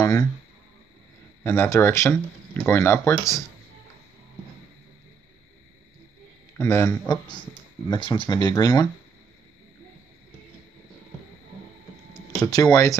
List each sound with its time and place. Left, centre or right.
0.0 s speech: centre
1.4 s speech: centre
6.6 s speech: centre
12.4 s speech: centre